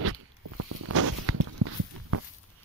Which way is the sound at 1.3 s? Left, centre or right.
Right.